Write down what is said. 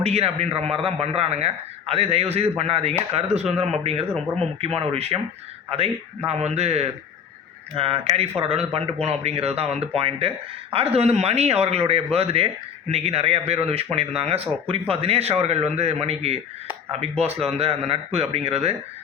முடிக்கிறேன் அப்படின்ற மாதிரி தான் பண்ணுறானுங்க. அதே தயவு செய்து பண்ணாதீங்க. கருத்து சுதந்திரம் அப்படிங்கிறது ரொம்ப ரொம்ப முக்கியமான ஒரு விஷயம். அதை நாம் வந்து கேரி ஃபார்வர்டு வந்து பண்ணிட்டு போகணும் அப்படிங்கிறது தான் வந்து பாயிண்ட்டு. அடுத்து வந்து மணி அவர்களுடைய பர்த்டே இன்றைக்கி நிறையா பேர் வந்து விஷ் பண்ணியிருந்தாங்க. ஸோ குறிப்பாக தினேஷ் அவர்கள் வந்து மணிக்கு பிக் பாஸில் வந்து அந்த நட்பு அப்படிங்கிறது.